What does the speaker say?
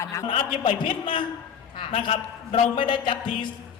อาจจะไปพิษนะ นะครับ เราไม่ได้จัดที